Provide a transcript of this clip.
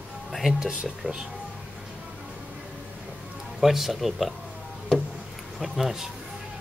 A hint of citrus. Quite subtle, but quite nice.